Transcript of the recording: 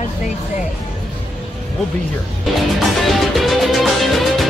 As they say. We'll be here.